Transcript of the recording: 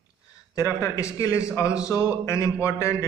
Thereafter, skill is also an important.